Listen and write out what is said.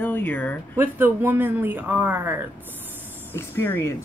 With the womanly arts. Experience.